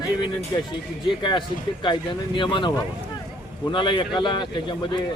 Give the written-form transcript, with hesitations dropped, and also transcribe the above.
माझी विनंती अशी की जे काय असेल ते कायद्यानं, नियमानं व्हावं. कुणाला एकाला त्याच्यामध्ये.